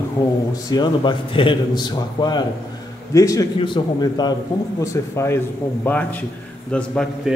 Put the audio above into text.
Com cianobactéria no seu aquário? Deixe aqui o seu comentário, como que você faz o combate das bactérias.